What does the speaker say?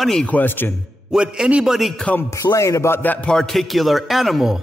Funny question. Would anybody complain about that particular animal?